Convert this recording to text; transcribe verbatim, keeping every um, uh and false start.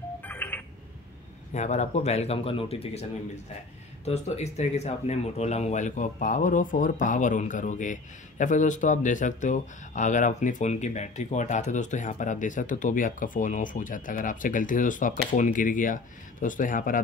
यहाँ पर आपको welcome का नोटिफिकेशन भी मिलता है। दोस्तों इस तरीके से आपने मोटोरोला मोबाइल को पावर ऑफ और पावर ऑन करोगे। या फिर दोस्तों आप देख सकते हो अगर आप अपने फ़ोन की बैटरी को हटाते हो दोस्तों यहाँ पर आप देख सकते हो तो भी आपका फ़ोन ऑफ हो जाता है। अगर आपसे गलती से दोस्तों आपका फ़ोन गिर गया दोस्तों यहाँ पर आप।